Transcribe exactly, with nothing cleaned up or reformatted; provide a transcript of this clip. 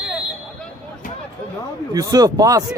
Yusuf pas.